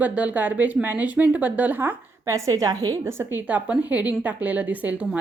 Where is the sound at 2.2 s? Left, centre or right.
Right.